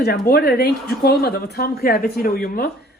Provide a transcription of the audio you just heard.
Hocam bu arada renk cuk olmadı mı? Tam kıyafetiyle uyumlu.